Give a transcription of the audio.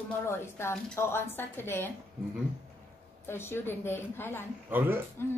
Tomorrow is or on Saturday, the Children Day in Thailand. Oh, is it?